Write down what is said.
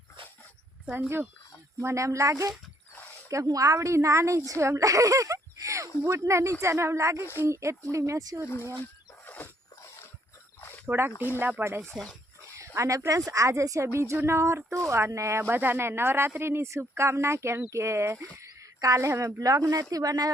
સંજુ, મને એમ લાગે કે હું આવડી નાની છું એમ લાગે. બૂટના નીચેનું એમ લાગે કે એટલી મેં છું જ નહીં એમ. થોડાક ઢીલા પડે છે. અને ફ્રેન્ડ્સ, આજે છે બીજું નોરતું અને બધાને નવરાત્રિની શુભકામના, કેમ કે કાલે અમે બ્લોગ નથી બનાવ્યો.